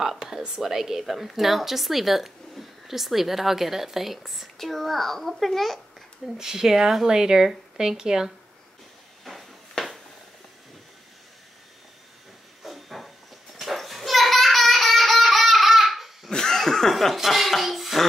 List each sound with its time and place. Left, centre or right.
0.0 s a woman's voice: centre
6.2 s speech: centre
9.2 s a sound: centre
12.6 s a sound: centre
16.3 s chuckle: centre
16.9 s chuckle: centre